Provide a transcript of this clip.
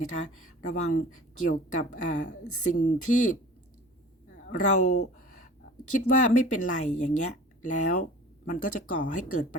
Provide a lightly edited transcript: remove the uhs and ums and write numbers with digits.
นะคะ ระวังเกี่ยวกับ สิ่งที่ เรา คิดว่าไม่เป็นไรอย่างเงี้ยแล้วมันก็จะก่อให้เกิดปัญ